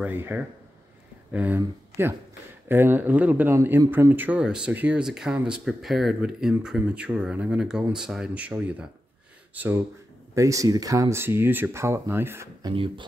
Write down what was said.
Gray hair. Yeah, a little bit on imprimatura. So here's a canvas prepared with imprimatura, and I'm going to go inside and show you that. So basically the canvas, you use your palette knife and you